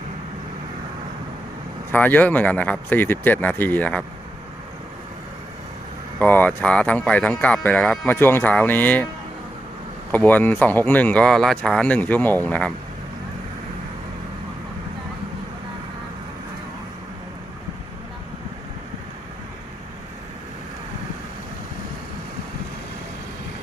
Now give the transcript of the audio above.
ช้าเยอะเหมือนกันนะครับ 47 นาทีนะครับ ก็ช้าทั้งไปทั้งกลับเลยนะครับ มาช่วงเช้านี้ ขบวน 261 ก็ล่าช้า 1 ชั่วโมงนะครับ